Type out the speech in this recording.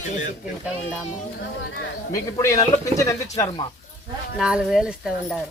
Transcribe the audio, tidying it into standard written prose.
చేసి తింటూ ఉండాము. మీకు ఇప్పుడు ఈ నెలలో పింఛన్ ఎంత ఇచ్చినారమ్మా? 4000 ఇస్తూ ఉండారు.